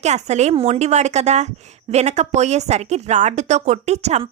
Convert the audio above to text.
అసలే మొండివాడు కదా, వినకపోయేసరికి రాడ్డుతో కొట్టి.